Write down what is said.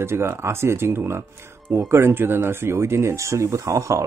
的这个 RC 的竞图呢，我个人觉得呢是有一点点吃力不讨好。